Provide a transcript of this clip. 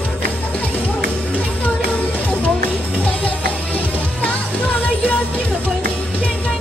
ノーレギュラーチームの声に限界。